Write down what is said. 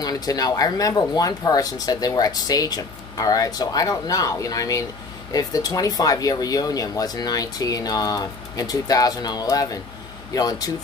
Wanted to know. I remember one person said they were at Sachem. All right, so I don't know. You know what I mean? If the 25-year reunion was in 2011, you know, in